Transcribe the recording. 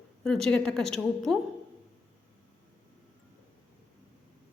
ರುಚಿಗೆ ತಕ್ಕಷ್ಟು ಉಪ್ಪು.